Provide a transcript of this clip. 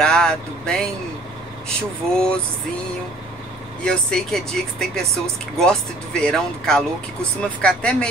Bem chuvosozinho. E eu sei que é dia que tem pessoas que gostam do verão, do calor, que costuma ficar até meio